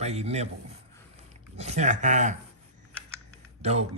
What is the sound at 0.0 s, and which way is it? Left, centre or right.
Speech, centre.